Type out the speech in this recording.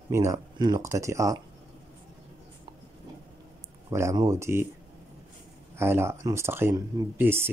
من النقطة A والعمودي على المستقيم BC.